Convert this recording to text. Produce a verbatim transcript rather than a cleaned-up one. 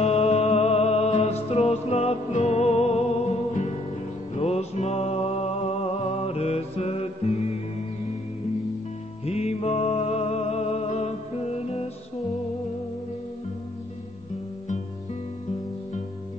Astros la flor, los mares de ti imágenes son.